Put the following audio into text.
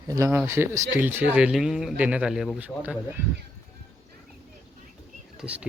याला असे स्टीलचे रेलिंग देण्यात आले आहे, बघू शकता. ते स्टील.